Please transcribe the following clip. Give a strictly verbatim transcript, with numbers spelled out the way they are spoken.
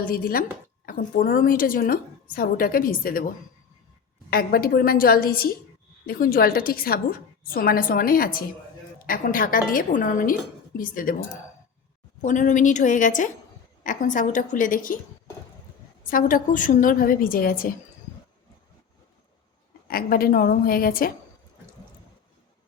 দিয়ে দিলাম। এখন পনেরো মিনিটের জন্য সাবুটাকে ভিজতে দেবো। এক বাটি পরিমাণ জল দিয়েছি। দেখুন, জলটা ঠিক সাবুর সমানে সমানেই আছে। এখন ঢাকা দিয়ে পনেরো মিনিট ভিজতে দেবো। পনেরো মিনিট হয়ে গেছে। এখন সাবুটা খুলে দেখি। সাবুটা খুব সুন্দরভাবে ভিজে গেছে, একবারে নরম হয়ে গেছে।